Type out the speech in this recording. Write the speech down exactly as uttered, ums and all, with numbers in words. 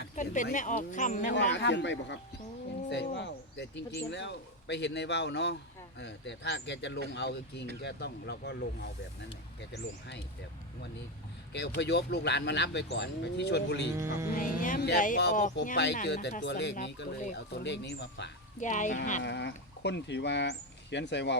เพิ่นเป็นแม่ออกคำ แม่ออก เขียนไปบ่ครับ โอ้ แต่แต่จริง ๆ แล้วไปเห็นในว่าวเนาะเออแต่ถ้าแกจะลงเอาจริงๆแกต้องเราก็ลงเอาแบบนั้นแหละแกจะลงให้แต่งวันนี้แกอพยพลูกหลานมารับไปก่อนไปที่ชลบุรี ในย่ำ แก ใด พอ ออก ผมไป ย่ำนั้น เจอแต่ตัวเลขนี้ก็เลยเอาตัวเลขนี้มาฝาก ยายหัด อ่าคนที่ว่าเขียนใส่ว่าว